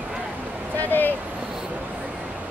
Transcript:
Teddy.